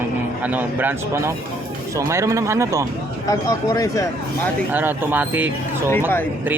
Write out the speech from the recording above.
Ano branch po, no? So mayroon naman ano to? Tag Aqua Racer, Matic. Automatic. So 3.5.